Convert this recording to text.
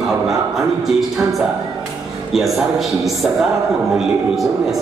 भावना आणि ज्येष्ठांचा यासारखी सकारात्मक मूल्ये रुजवण्यास.